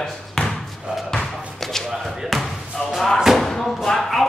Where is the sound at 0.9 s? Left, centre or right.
Centre.